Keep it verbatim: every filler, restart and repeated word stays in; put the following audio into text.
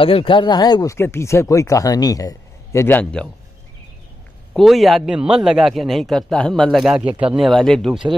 अगर कर रहा है उसके पीछे कोई कहानी है, ये जान जाओ। कोई आदमी मन लगा के नहीं करता है, मन लगा के करने वाले दूसरे।